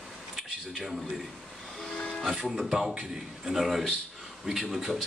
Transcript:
She's a German lady. And from the balcony in her house, we can look up to